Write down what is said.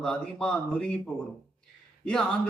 அதிகமா நொறுங்கி போகிறோம்? ஏன் ஆண்கள்?